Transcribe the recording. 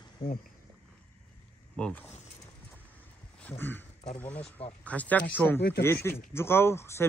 10. Болду. Горбонос бар. Костяк чоң, эти жукабы?